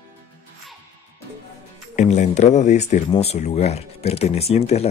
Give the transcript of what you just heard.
En la entrada de este hermoso lugar, perteneciente a la